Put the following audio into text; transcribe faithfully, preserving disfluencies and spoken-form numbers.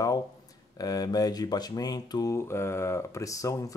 É, mede batimento, é, pressão.